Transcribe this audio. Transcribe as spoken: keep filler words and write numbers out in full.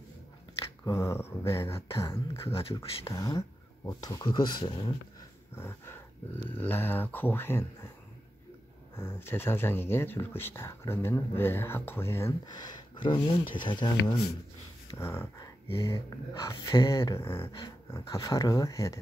그 ונתן 그가 줄 것이다. אותו 그것을 어, לכהן 어, 제사장에게 줄 것이다. 그러면 והכהן 그러면 제사장은 어, יכפר כפר 해야 된다.